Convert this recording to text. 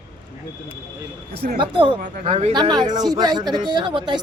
ಮತ್ತು ನಮ್ಮ CBI ತನಿಖೆಯನ್ನು ಒತ್ತಾಯಿಸ್ತೇವೆ.